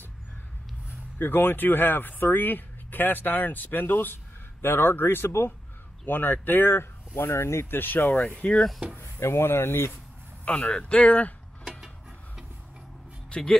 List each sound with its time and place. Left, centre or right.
1.1 s speech: left
6.0 s speech: left
6.7 s speech: left
7.8 s speech: left
8.3 s speech: left
8.9 s speech: left
10.4 s speech: left
13.3 s speech: centre